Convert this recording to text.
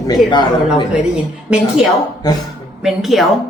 เหม็น ที่ บ้าง เราเคยได้ยินเหม็นเขียว เหม็นเขียว